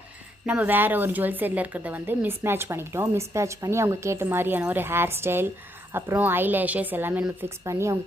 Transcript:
நம்ம வேறு ஒரு ஜுவல் செட்டில் இருக்கிறத வந்து மிஸ்மேட்ச் பண்ணிக்கிட்டோம். மிஸ்மேட்ச் பண்ணி அவங்க கேட்ட மாதிரியான ஒரு ஹேர் ஸ்டைல், அப்புறம் ஐ லேஷஸ் எல்லாமே நம்ம ஃபிக்ஸ் பண்ணி அவங்க.